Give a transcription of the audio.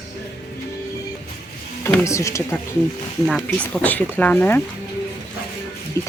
Tu jest jeszcze taki napis podświetlany. I